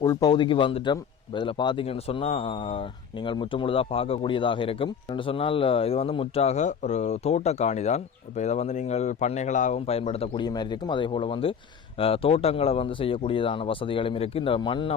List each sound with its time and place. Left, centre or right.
0.0 s speech: centre